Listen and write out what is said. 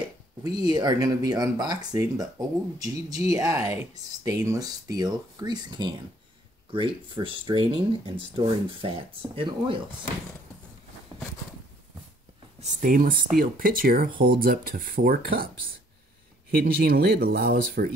We are going to be unboxing the OGGI stainless steel grease can. Great for straining and storing fats and oils. Stainless steel pitcher holds up to 4 cups. Hinging lid allows for